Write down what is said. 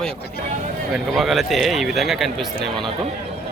వెనుక భాగాలు అయితే ఈ విధంగా కనిపిస్తున్నాయి మనకు.